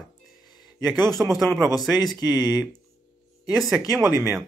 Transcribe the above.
E aqui eu estou mostrando para vocês que esse aqui é um alimento.